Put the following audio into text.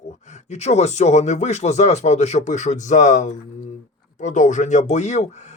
Нічого з цього не вийшло. Зараз, правда, що пишуть за продовження боїв.